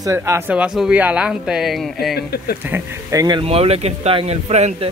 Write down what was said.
Se va a subir adelante en el mueble que está en el frente.